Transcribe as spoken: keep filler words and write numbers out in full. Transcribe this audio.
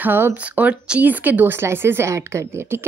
Herbs और चीज़ के दो स्लाइसेस ऐड कर दिए, ठीक है।